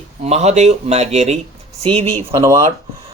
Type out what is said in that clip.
Mahadev Mageri, CV Fanwad,